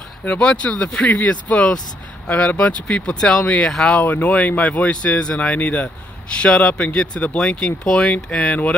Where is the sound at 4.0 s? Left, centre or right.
Left.